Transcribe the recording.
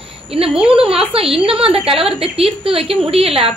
இந்த 3 மாசம் இன்னமும் அந்த கலவரத்தை தீர்த்து வைக்க முடியல.